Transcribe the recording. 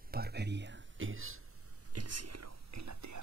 Barbería es el cielo en la tierra.